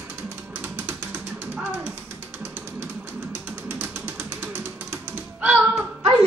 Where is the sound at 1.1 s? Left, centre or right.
Centre; by 4.1 s right.